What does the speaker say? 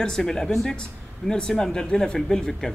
نرسم ال appendix بنرسمها مدلدله في ال pelvic cavity.